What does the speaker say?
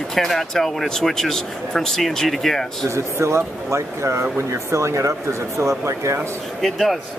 You cannot tell when it switches from CNG to gas. Does it fill up like, when you're filling it up, does it fill up like gas? It does.